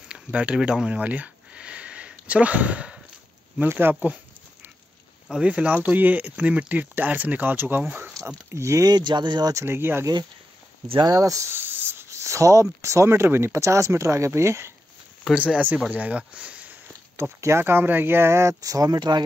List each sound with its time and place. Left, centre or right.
0.1 s a sound: centre
3.6 s speech: right
5.4 s speech: centre
8.5 s speech: right
8.8 s speech: right
9.5 s speech: right
11.0 s speech: right
11.5 s cricket: right
12.8 s speech: right
15.3 s speech: centre
17.2 s speech: right
18.6 s speech: right